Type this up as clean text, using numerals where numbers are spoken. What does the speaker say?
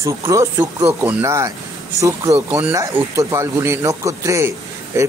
শুক্র কন্যায়, শুক্র কন্যায় উত্তর ফাল্গুনী নক্ষত্রে।